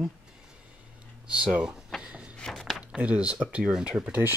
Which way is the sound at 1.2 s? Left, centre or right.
Right.